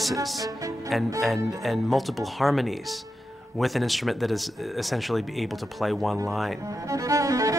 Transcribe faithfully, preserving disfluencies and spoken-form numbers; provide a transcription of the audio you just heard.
And, and, and multiple harmonies with an instrument that is essentially able to play one line.